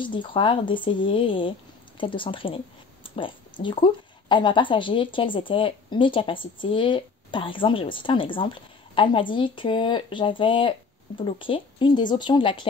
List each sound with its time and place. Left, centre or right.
0.0 s speech: centre